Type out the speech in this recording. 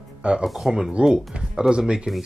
a common rule. That doesn't make any